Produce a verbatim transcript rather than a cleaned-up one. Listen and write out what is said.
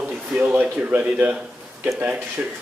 Do you feel like you're ready to get back to shooting?